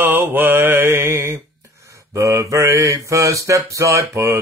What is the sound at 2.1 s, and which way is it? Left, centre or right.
Mantra, right.